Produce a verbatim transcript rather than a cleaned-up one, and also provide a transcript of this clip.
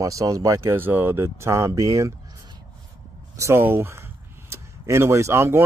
My son's bike as uh, the time being. So anyways, I'm going.